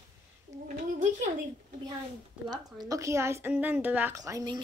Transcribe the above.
We can't leave behind the rock climbing. Okay, guys, and then the rock climbing.